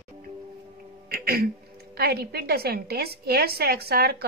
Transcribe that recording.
I repeat the sentence. Air sacs are